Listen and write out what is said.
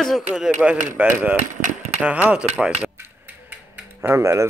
Now, how's the price? I'm at.